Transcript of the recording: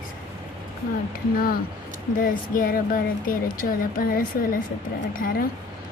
8, 9, 10, 11, 12, 13, 14, 15, 16, 17, 18।